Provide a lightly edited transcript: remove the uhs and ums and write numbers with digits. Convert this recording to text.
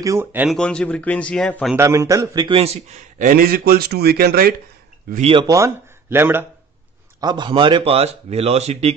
क्यों? एन कौन सी फ्रीक्वेंसी है? Fundamental frequency. N is equals to we can write v upon lambda. अब हमारे पास वेलोसिटी।